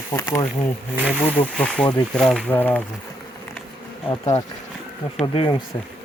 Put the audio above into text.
По кожній не буду проходити раз за разом. А так, ну що, дивимося.